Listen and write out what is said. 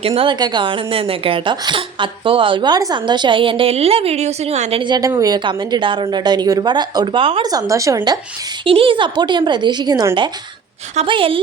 ക്കുന്നതൊക്കെ കാണുന്നതെന്നൊക്കെ കേട്ടോ. അപ്പോൾ ഒരുപാട് സന്തോഷമായി. എന്റെ എല്ലാ വീഡിയോസിനും ആന്റണി ചേട്ടൻ കമൻറ്റ് ഇടാറുണ്ട് കേട്ടോ. എനിക്ക് ഒരുപാട് ഒരുപാട് സന്തോഷമുണ്ട്. ഇനി ഈ സപ്പോർട്ട് ഞാൻ പ്രതീക്ഷിക്കുന്നുണ്ട്. അപ്പോൾ.